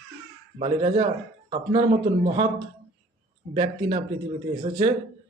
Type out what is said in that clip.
বালি রাজা, আপনার মতন মহৎ ব্যক্তি না পৃথিবীতে এসেছে।